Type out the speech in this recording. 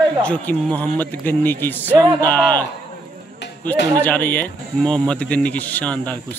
जो कि मोहम्मद गन्नी की शानदार कुश्ती होने जा रही है। मोहम्मद गन्नी की शानदार कुश्ती।